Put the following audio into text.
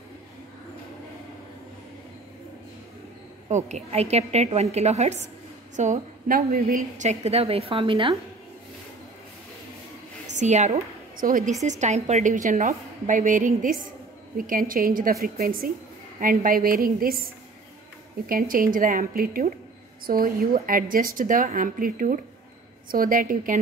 Okay, I kept it 1 kilohertz. So now we will check the waveform in a CRO. So this is time per division knob. By varying this, we can change the frequency, and by varying this, you can change the amplitude. So you adjust the amplitude so that you can